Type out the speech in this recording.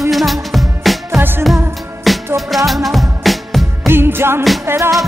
Suyuna, taşına, toprağına bin can feda.